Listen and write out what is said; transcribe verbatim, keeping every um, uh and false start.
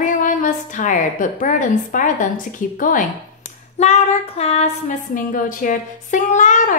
Everyone was tired, but Bird inspired them to keep going. Louder, class, Miss Mingo cheered. Sing louder.